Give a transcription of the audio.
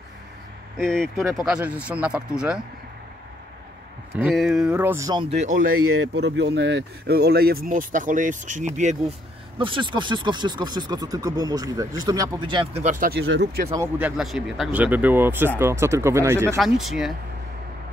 Które pokażę zresztą na fakturze. Rozrządy, oleje porobione, oleje w mostach, oleje w skrzyni biegów. No wszystko, wszystko, wszystko, wszystko, co tylko było możliwe. Zresztą ja powiedziałem w tym warsztacie, że róbcie samochód jak dla siebie. Także, żeby było wszystko, tak, co tylko wynajdziecie. Także mechanicznie.